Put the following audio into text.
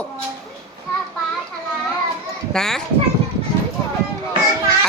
นะ